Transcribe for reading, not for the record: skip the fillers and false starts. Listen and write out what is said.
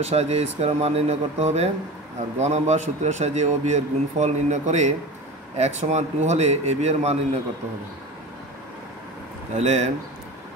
সাহায্যে স্কোয়ারের মান নির্ণয় করতে হবে। আর গ নম্বর সূত্রের সাহায্যে ও বি এর গুণফল নির্ণয় করে 1 সমান 2 হলে এ বি এর মান নির্ণয় করতে হবে। তাহলে।